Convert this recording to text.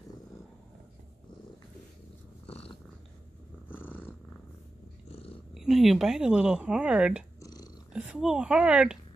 You know, you bite a little hard. It's a little hard.